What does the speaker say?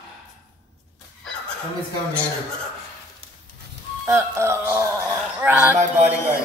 Somebody's coming behind you. Uh-oh, This is my bodyguard.